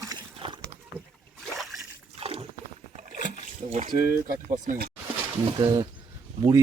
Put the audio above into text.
वरचे काठी पास नाही. नंतर बुडी.